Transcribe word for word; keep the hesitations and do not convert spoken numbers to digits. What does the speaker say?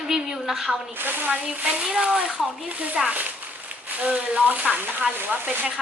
รีวิวนะคะวันนี้ก็จะมารีวิวเป็นนี่เลยของที่ซื้อจาก เออลอสันนะคะ หรือว่าเป็นคล้าย